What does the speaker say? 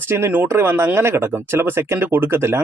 ഇന്ന് ന്യൂട്രൽ വന്ന് അങ്ങനെ കിടക്കും, ചിലപ്പോൾ സെക്കൻഡ് കൊടുക്കത്തില്ല.